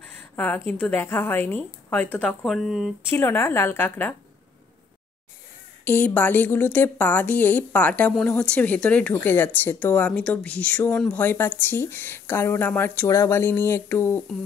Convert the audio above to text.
কিন্তু দেখা হয়নি, হয়তো তখন ছিল না লাল কাঁকড়া। এই বালিগুলোতে পা দিয়েই পাটা মনে হচ্ছে ভেতরে ঢুকে যাচ্ছে। তো আমি তো ভীষণ ভয় পাচ্ছি, কারণ আমার চোরা বালি নিয়ে একটু